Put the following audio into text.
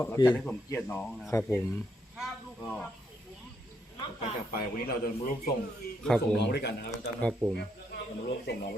เราจัดให้สมเกียรติน้องนะครับ ครับผม ก็ การจากไปวันนี้เราจะมาร่วมส่ง ครับผม น้องด้วยกันนะครับ ครับผม เรามาร่วมส่งน้อง